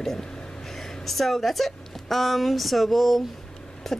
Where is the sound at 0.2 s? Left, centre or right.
Left.